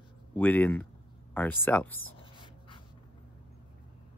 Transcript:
within ourselves.